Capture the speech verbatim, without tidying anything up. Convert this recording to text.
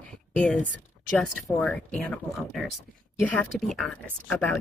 is just for animal owners. You have to be honest about